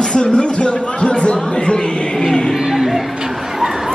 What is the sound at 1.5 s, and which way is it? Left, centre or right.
Music, left.